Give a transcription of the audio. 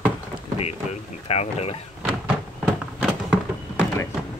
Quý vị vướng tháo ra được đây. Này.